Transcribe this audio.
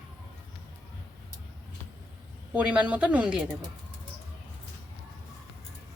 পরিমাণ মতো নুন দিয়ে দেবো।